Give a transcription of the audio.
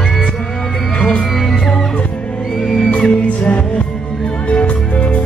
เธอเป็นคนพูดให้ดีใจ